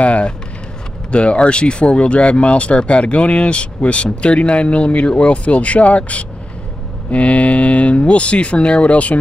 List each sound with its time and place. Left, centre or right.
0.0 s a sound: left
1.1 s speech: left
8.9 s speech: left